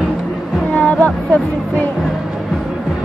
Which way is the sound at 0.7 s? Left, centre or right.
Centre.